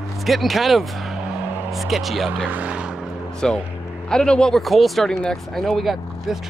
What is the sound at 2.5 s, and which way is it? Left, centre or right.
Speech, centre.